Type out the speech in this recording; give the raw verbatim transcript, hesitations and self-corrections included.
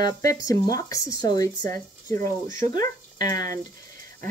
Uh, Pepsi Max, so it's a zero sugar, and I